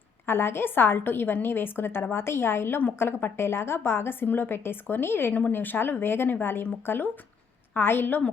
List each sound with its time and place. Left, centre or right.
0.3 s a woman's voice: left